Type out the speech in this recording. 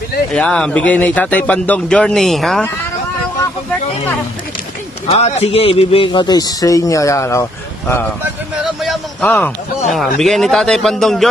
Ayan, bigay ni Tatay Pandong Journey, ha? Araw-araw ako birthday para. At sige, ibibigay ko ito sa inyo. Ayan, oh. Ah. Ayan, bigay ni Tatay Pandong Journey.